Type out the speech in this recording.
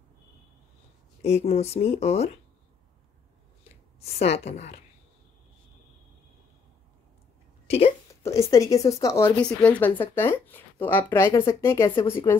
एक मौसमी और 7 अनार। ठीक है, तो इस तरीके से उसका और भी सीक्वेंस बन सकता है, तो आप ट्राई कर सकते हैं कैसे वो सीक्वेंस।